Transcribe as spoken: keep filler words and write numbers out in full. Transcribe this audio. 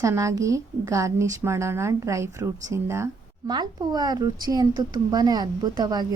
ಚೆನ್ನಾಗಿ ಗಾರ್ನಿಷ್ ಮಾಡೋಣ ಡ್ರೈ ಫ್ರೂಟ್ಸಿಂದ. ಮಾಲ್ಪುವ ರುಚಿ ಅಂತೂ ತುಂಬಾ ಅದ್ಭುತವಾಗಿ.